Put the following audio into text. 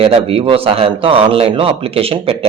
లేదా వివో సహాయంతో ఆన్లైన్లో అప్లికేషన్ పెట్టారు.